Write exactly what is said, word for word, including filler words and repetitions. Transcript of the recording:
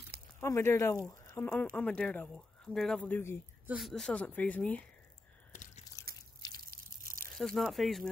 I'm a daredevil. I'm, I'm, I'm a daredevil. I'm Daredevil Doogie. This, this doesn't faze me. This does not faze me.